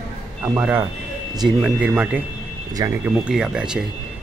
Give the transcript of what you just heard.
અમારા જીન મંદિર માટે જાણે કે મોકલી આપ્યા છે.